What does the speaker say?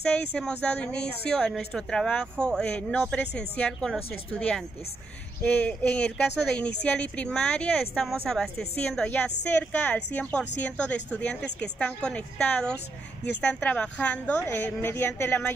Hemos dado inicio a nuestro trabajo no presencial con los estudiantes. En el caso de inicial y primaria estamos abasteciendo ya cerca al 100% de estudiantes que están conectados y están trabajando mediante la mayoría.